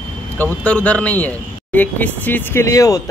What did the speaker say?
कबूतर उधर नहीं है। ये किस चीज़ के लिए होता?